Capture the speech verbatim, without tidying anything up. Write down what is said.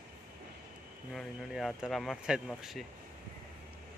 ನೋಡಿ ನೋಡಿ, ಆ ಥರ ಮಾಡ್ತಾಯಿದ್ ಮಕ್ಷಿ.